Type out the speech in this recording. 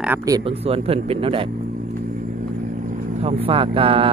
อัปเดตเบิ่งสวนเพิ่นเป็นแนวใด ท้องฟ้ากะ